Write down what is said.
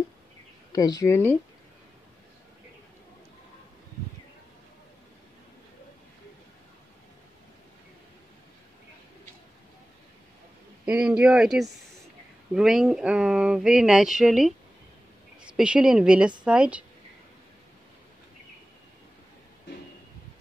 Casually. In India, it is growing very naturally, especially in village side.